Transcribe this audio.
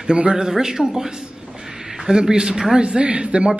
Then we'll go to the restaurant, guys. And there'll be a surprise there. There might